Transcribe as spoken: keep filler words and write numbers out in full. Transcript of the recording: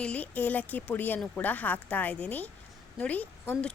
ಇಲ್ಲಿ ಏಲಕ್ಕಿ ಪುಡಿಯನ್ನು ಕೂಡ ಹಾಕ್ತಾ ಇದ್ದೀನಿ. ನೋಡಿ, ಒಂದು.